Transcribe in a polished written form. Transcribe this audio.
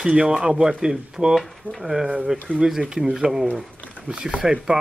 Qui ont emboîté le pas avec Louise et qui nous ont aussi fait part.